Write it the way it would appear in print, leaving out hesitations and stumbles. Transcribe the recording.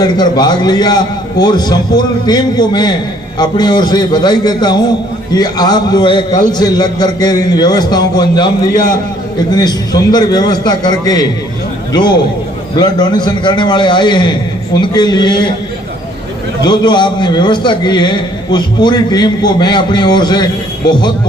चढ़कर भाग लिया और संपूर्ण टीम को मैं अपनी ओर से बधाई देता हूं कि आप जो है कल से लग करके इन व्यवस्थाओं को अंजाम दिया। इतनी सुंदर व्यवस्था करके जो ब्लड डोनेशन करने वाले आए हैं उनके लिए जो जो आपने व्यवस्था की है उस पूरी टीम को मैं अपनी ओर से बहुत।